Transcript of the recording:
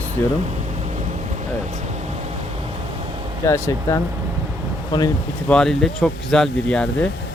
İstiyorum. Evet. Gerçekten konum itibariyle çok güzel bir yerdi.